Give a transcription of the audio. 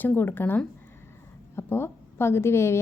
കൊടുക്കണം. അപ്പോൾ പകുതി വേവിയ.